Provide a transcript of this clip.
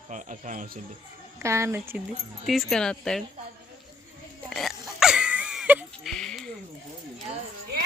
వచ్చింది. కాన్ వచ్చింది, తీసుకొని వస్తాడు.